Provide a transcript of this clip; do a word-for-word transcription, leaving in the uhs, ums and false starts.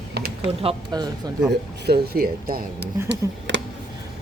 โซน top เออโซน top เธอเสียตังค์